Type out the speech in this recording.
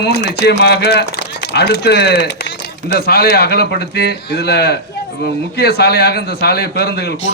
நிச்சயமாக அடுத்து இந்த சாலையை அகலப்படுத்தி இதுல முக்கிய சாலையாக இந்த சாலையை பேருந்துகள்.